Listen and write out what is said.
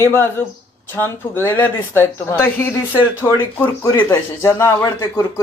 ही बाजू छान फुगलेल्या दिसत आहेत तुम्हाला. आता ही दिसेल थोडी कुरकुरीत अशी, ज्यांना आवडते कुरकुरीत.